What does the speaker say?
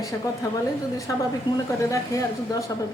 এসে কথা বলে, যদি স্বাভাবিক মনে করে রাখে, আর যদি অস্বাভাবিক।